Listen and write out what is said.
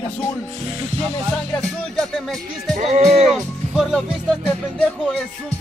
Azul. Tú tienes sangre azul, ya te metiste en líos. Por lo visto este pendejo es un